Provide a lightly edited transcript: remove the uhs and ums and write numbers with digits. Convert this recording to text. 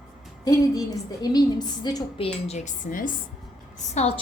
Denediğinizde eminim siz de çok beğeneceksiniz. Salça.